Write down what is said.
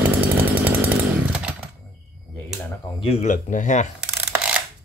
Vậy là nó còn dư lực nữa ha.